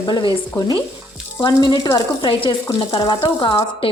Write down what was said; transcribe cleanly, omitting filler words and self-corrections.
రెబ్బలు వేసుకొని 1 మినిట్ వరకు ఫ్రై చేసుకున్న తర్వాత ఒక హాఫ్.